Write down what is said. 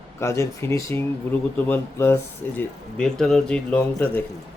কাজের ফিনিশিং, গুণগত মান, প্লাস এই যে বেল্ট টানার যে লংটা দেখেন।